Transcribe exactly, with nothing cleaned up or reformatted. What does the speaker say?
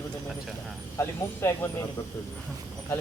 আচ্ছা, হ্যাঁ। খালি মুখটা একবার নিয়ে নিন। খালি।